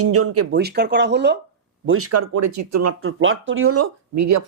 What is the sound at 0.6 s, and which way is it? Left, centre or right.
Speech, right.